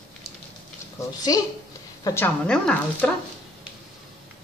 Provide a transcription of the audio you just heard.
Così, facciamone un'altra.